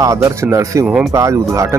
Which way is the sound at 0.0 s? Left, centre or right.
Right.